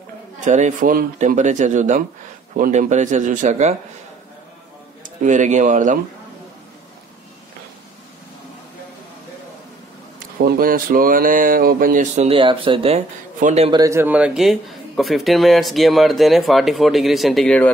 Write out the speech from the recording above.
సరే, phone temperature చూద్దాం. Phone temperature చూసాక వేరే గేమ్ ఆడదాం. ఫోన్ కొంచెం స్లోగానే ఓపెన్ చేస్తుంది యాప్స్ అయితే. ఫోన్ టెంపరేచర్ మనకి ఒక 15 మినిట్స్ గేమ్ ఆడితేనే 44 డిగ్రీ సెంటీగ్రేడ్.